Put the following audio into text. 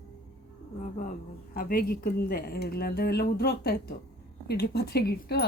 ಹಬೆಗಿಕ್ಕಂದೆ, ಇಲ್ಲಾಂದರೆ ಎಲ್ಲ ಉದುರೋಗ್ತಾಯಿತ್ತು. ಇಡ್ಲಿ ಪಾತ್ರೆಗಿಟ್ಟು.